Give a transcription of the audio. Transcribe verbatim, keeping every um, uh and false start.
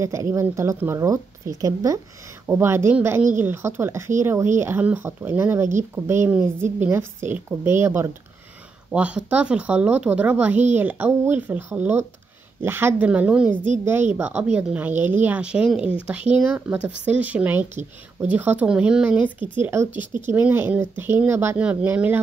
تقريبا ثلاث مرات في الكبه. وبعدين بقى نيجي للخطوة الأخيرة وهي اهم خطوة، ان أنا بجيب كوباية من الزيت بنفس الكوباية برضو، وهحطها في الخلاط واضربها هي الأول في الخلاط لحد ما لون الزيت ده يبقى أبيض معايا. ليه؟ عشان الطحينه ما تفصلش معاكي، ودي خطوة مهمة ناس كتير قوي بتشتكي منها، ان الطحينه بعد ما بنعملها.